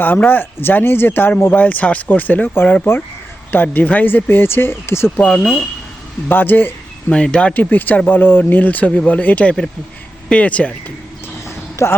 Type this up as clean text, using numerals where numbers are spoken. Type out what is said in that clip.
আমরা জানি যে তার মোবাইল সার্চ করছিল, করার পর তার ডিভাইসে পেয়েছে কিছু পর্নো, বাজে মানে ডার্টি পিকচার বলো, নীল ছবি বলো, এই টাইপের পেয়েছে আর কি। তো।